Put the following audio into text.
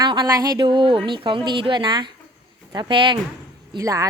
เอาอะไรให้ดู มีของดีด้วยนะ สาวแพง ອີຫຼ້າ